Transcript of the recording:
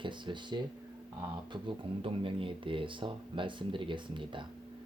했을 시 부부 공동명의에 대해서 말씀드리겠습니다.